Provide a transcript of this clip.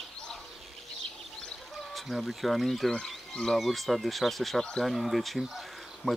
Ce mi-aduc eu aminte, la vârsta de 6-7 ani, un vecin mă